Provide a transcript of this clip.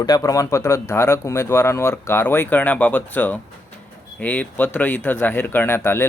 खोट्या प्रमाणपत्र धारक उमेदवारांवर कारवाई करण्याबाबतचं हे पत्र इथं जाहीर करण्यात आलेलं.